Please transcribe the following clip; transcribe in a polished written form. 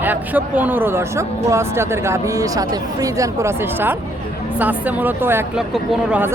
115 দর্শক, ক্রস জাতের গাভী, সাথে ফ্রিজিয়ান ক্রসের সার, চাচ্ছে মূলত 1,15,000।